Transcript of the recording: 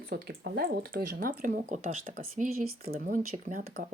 Але от той же напрямок, ота ж така свіжість, лимончик, м'ятка.